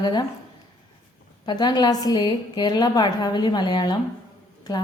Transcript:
സ്വാഗതം. 10ാം ക്ലാസ്സിലെ കേരള പാഠാവലി മലയാളം.